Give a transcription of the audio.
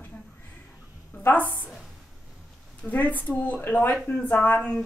Was willst du Leuten sagen,